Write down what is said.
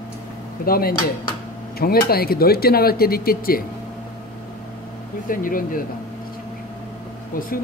그 다음에 이제 경외땅 이렇게 넓게 나갈 때도 있겠지. 그럴 땐 이런 데다 뭐.